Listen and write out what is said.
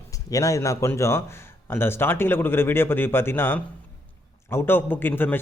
ஏன்னா இது நான் கொஞ்சம் அந்த ஸ்டார்டிங்கில் கொடுக்குற வீடியோ பதிவு பார்த்தீங்கன்னா out of book information.